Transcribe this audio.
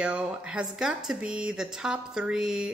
Has got to be the top three.